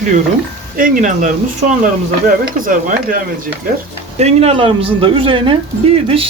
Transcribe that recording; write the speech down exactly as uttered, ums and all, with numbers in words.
Ekliyorum. Enginarlarımız soğanlarımızla beraber kızarmaya devam edecekler. Enginarlarımızın da üzerine bir diş